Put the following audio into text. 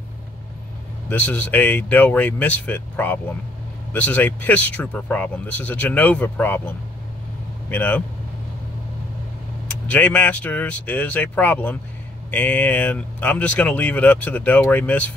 This is a Delray Misfit problem. This is a Piss Trooper problem. This is a Jenova problem. You know? Jay Masters is a problem, and I'm just going to leave it up to the Delray Misfit.